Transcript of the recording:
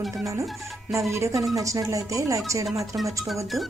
ఉంటున్నాను. నా వీడియో కనుక నచ్చినట్లయితే లైక్ చేయడం మాత్రం మర్చిపోవద్దు.